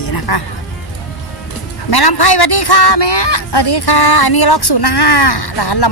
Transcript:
นะคะ แม่ลำไพสวัสดีค่ะแม่สวัสดีค่ะ อันนี้ล็อก05หลานลำ